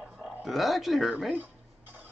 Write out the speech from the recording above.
Did that actually hurt me?